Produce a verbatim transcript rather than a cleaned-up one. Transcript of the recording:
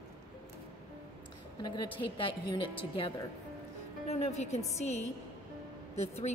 And I'm gonna tape that unit together. I don't know if you can see the three.